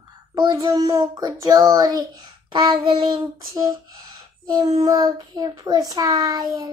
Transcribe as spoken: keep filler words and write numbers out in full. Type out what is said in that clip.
భుజముకు జోరి తగిలించి నిమ్మకి పుసాయలు.